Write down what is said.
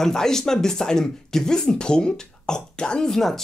Dann weicht man bis zu einem gewissen Punkt auch ganz